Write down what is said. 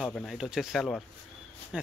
হবে না। এটা হচ্ছে সালোয়ার, হ্যাঁ।